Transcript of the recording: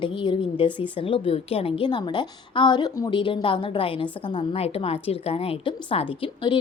ഈ ഒരു വിന്റർ സീസണിൽ ഉപയോഗിക്കുകയാണെങ്കിൽ നമ്മുടെ ആ ഒരു മുടിയിലുണ്ടാകുന്ന ഡ്രൈനെസ് ഒക്കെ നന്നായിട്ട് മാറ്റിയെടുക്കാനായിട്ടും സാധിക്കും. ഒരു